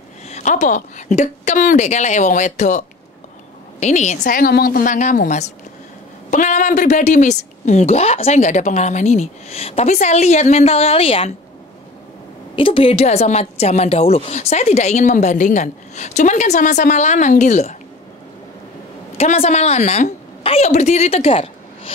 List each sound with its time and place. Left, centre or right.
0.3 s a woman's voice: left
3.8 s a woman's voice: left
12.5 s a woman's voice: left
19.1 s a woman's voice: left